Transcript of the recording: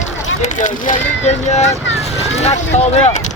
Yie nyiav li ces nyiav nqa tsis tau li.